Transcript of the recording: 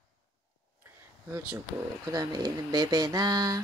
물 주고, 그 다음에 얘는 메베나.